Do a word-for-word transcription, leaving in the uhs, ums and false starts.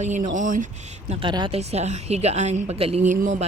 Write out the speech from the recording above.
Panginoon, nakaratay sa higaan, pagalingin mo.